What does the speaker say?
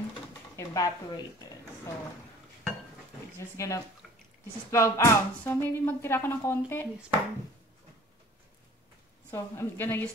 Evaporated. So, it's just gonna, this is 12 ounce. So, maybe magtira ako ng konti. So, I'm gonna use